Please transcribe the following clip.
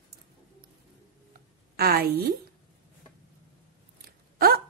I, A.